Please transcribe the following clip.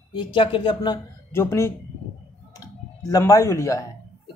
ये क्या कर दिया, अपना जो अपनी लंबाई जो लिया है।